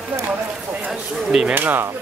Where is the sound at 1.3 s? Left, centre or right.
Centre.